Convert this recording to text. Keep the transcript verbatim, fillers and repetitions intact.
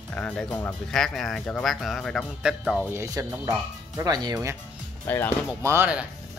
À, để còn làm việc khác nha cho các bác nữa, phải đóng test đồ vệ sinh, đóng đồ rất là nhiều nha. Đây là một mớ đây này.